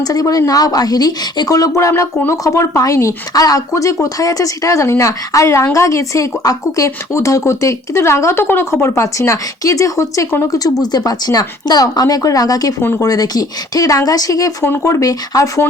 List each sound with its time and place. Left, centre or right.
0.0 s a woman's voice: left
14.6 s speech: left